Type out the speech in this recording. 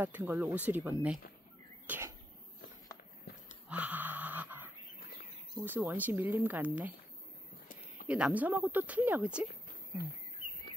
같은 걸로 옷을 입었네. 이렇게. 와, 옷을 원시 밀림 같네. 이게 남섬하고 또 틀려, 그치? 응.